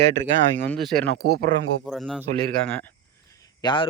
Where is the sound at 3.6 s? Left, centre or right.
Centre.